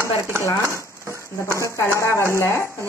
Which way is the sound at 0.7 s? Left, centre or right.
Right.